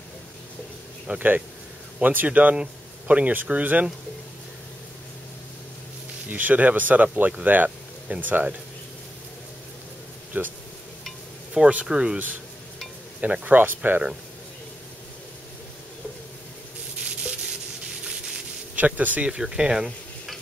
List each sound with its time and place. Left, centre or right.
1.1 s speech: right
2.5 s speech: right
6.2 s speech: right
10.3 s speech: right
11.6 s speech: centre
13.2 s speech: right
17.0 s rub: centre
18.8 s speech: right
19.2 s speech: centre